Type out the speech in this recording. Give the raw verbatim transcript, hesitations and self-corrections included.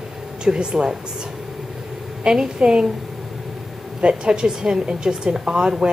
To his legs. Anything that touches him in just an odd way.